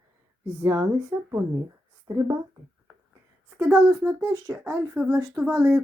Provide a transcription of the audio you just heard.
Взялися по них стрибати. Скидалось на те, що ельфи влаштували.